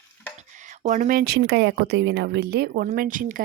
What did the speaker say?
ಒಣಮೆಣ್ಸಿನ್ಕಾಯಿ ಹಾಕೋತೀವಿ ನಾವಿಲ್ಲಿ. ಒಣಮೆಣ್ಸಿನ್ಕಾಯಿ.